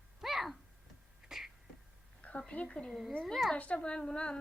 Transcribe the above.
Kapıyı kırıyoruz. İlk başta ben bunu anlamadım.